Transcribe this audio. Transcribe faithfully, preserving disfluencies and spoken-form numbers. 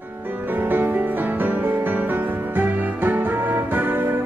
(no speech)